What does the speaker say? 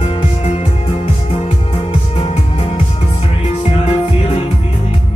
Strange kind of feeling.